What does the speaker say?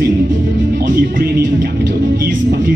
On Ukrainian capital. East Pakistan.